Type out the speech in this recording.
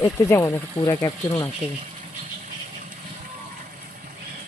इत्ते जाओ, देखो पूरा कैप्चर होना इत्ते।